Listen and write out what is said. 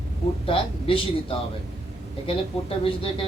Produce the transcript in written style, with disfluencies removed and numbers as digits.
পুরটা বেশি দিতে হবে। এখানে পুরটা বেশি দিয়ে।